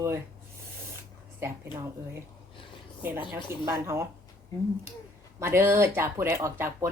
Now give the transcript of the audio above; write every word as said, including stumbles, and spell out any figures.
ยแซ่บพี่น้องเอ้ยนี่ละแนวกินบ้านเฮา มาเด้อจากผู้ใดออกจากปน